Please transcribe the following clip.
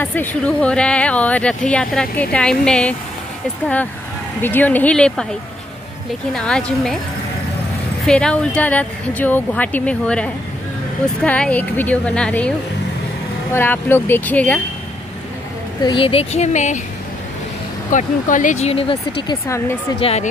से शुरू हो रहा है और रथ यात्रा के टाइम में इसका वीडियो नहीं ले पाई, लेकिन आज मैं फेरा उल्टा रथ जो गुवाहाटी में हो रहा है उसका एक वीडियो बना रही हूँ और आप लोग देखिएगा। तो ये देखिए, मैं cotton college university के सामने से जा रही।